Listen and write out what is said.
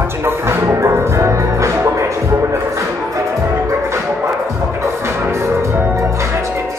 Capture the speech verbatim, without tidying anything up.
Watching all your paperwork. Could you imagine growing up as a human being? You every